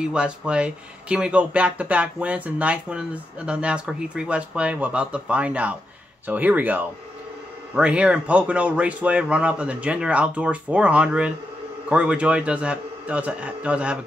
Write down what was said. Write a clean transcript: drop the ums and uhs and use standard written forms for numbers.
West Play. Can we go back-to-back wins and ninth win in the NASCAR Heat 3 West Play? We're about to find out. So here we go. Right here in Pocono Raceway, run up in the Gender Outdoors 400. Corey LaJoie doesn't have a